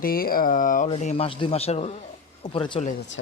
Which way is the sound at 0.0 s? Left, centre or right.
Left.